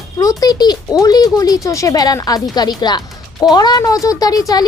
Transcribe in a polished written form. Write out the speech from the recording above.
প্রতিটি অলি গলি চষে বেড়ান আধিকারিকরা। কড়া নজরদারি চালিয়ে।